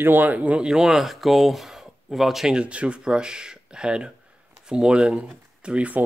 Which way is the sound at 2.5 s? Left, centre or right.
Right.